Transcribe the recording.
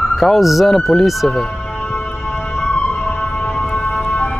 Causando a polícia, velho.